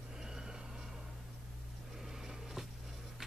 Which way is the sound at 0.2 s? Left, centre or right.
Centre.